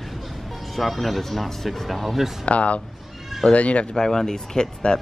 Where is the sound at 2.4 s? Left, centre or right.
Left.